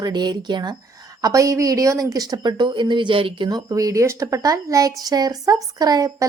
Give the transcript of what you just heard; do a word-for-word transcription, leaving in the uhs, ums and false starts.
Ready ആയിരിക്കുകയാണ്. അപ്പോൾ ഈ വീഡിയോ നിങ്ങൾക്ക് ഇഷ്ടപ്പെട്ടു എന്ന് വിചാരിക്കുന്നു. അപ്പോൾ വീഡിയോ ഇഷ്ടപ്പെട്ടാൽ like, share, subscribe.